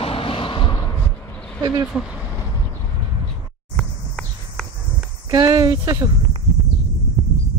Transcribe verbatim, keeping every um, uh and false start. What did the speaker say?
Very beautiful. Go social.